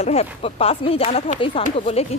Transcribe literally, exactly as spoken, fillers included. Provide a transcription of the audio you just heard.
रहा है। पास में ही जाना था तो ईशान को बोले कि।